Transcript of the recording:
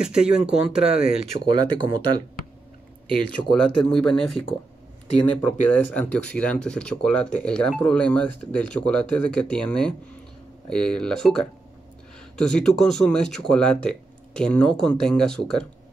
Esté yo en contra del chocolate como tal. El chocolate es muy benéfico. Tiene propiedades antioxidantes el chocolate. El gran problema del chocolate es de que tiene el azúcar. Entonces, si tú consumes chocolate que no contenga azúcar,